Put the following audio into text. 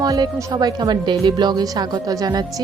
আলাইকুম সবাইকে, আমার ডেইলি ব্লগে স্বাগত জানাচ্ছি।